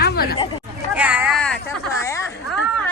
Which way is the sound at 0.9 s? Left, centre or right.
Centre.